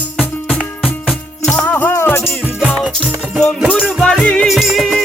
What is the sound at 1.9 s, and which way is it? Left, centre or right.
Music, left.